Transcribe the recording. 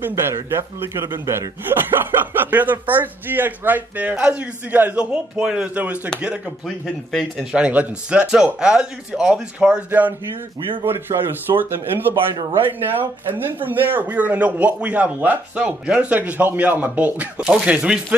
Been better. Definitely could have been better. We have the first GX right there. As you can see, guys, the whole point of this though is to get a complete Hidden Fates and Shining Legends set. So as you can see, all these cards down here, we are going to try to sort them into the binder right now, and then from there we are going to know what we have left. So Genesect just helped me out with my bulk. Okay, so we